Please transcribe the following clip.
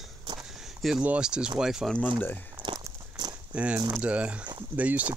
He had lost his wife on Monday. And they used to